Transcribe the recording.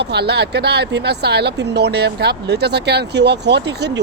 ผ่านไลน์ก็ได้พิมพ์ @ แล้วพิมพ์ no name ครับ หรือจะสแกน QR code ที่ขึ้นอยู่